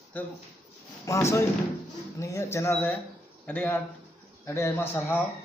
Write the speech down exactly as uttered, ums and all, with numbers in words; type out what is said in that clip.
तो महाशय नीय चैनल रे अड़ी आट अड़ी आयमा सारहाव।